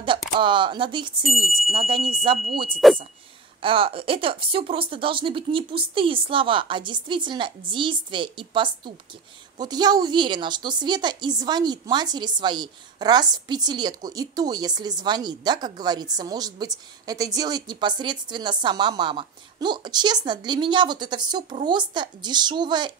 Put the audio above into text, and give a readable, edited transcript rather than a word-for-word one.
Надо их ценить, надо о них заботиться. Это все просто должны быть не пустые слова, а действительно действия и поступки. Вот я уверена, что Света и звонит матери своей раз в пятилетку, и то, если звонит, да, как говорится, может быть, это делает непосредственно сама мама. Ну, честно, для меня вот это все просто дешевая.